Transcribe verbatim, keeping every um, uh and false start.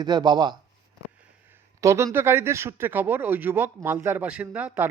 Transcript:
বাবা। তদন্তকারীদের সূত্রে খবর, ওই যুবক মালদার বাসিন্দা। তার।